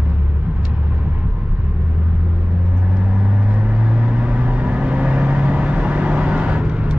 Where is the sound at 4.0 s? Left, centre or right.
Right.